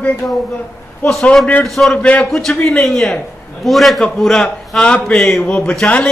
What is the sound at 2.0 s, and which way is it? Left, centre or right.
Speech, centre.